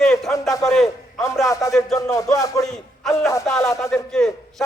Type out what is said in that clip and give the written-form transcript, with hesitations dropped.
ঠান্ডা করে। আমরা তাদের জন্য দোয়া করি, আল্লাহ তাআলা তাদেরকে।